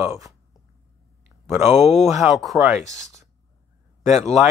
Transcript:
But oh, how Christ, that light.